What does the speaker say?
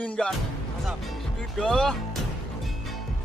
जात। हाँ साहब। इसकी तो।